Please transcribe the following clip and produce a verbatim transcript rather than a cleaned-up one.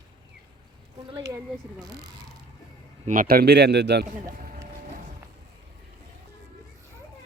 కుండలో ఏం చేసిరు బాబా? మటన్ బిర్యానీ తెద్దాం.